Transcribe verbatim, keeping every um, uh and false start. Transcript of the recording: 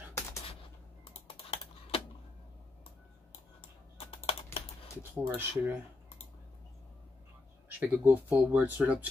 C'est trop rushé là. Je fais que go forward, straight up. Tu